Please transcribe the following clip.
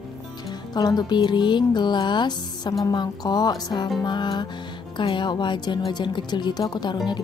Kalau untuk piring, gelas, sama mangkok, sama kayak wajan-wajan kecil gitu aku taruhnya di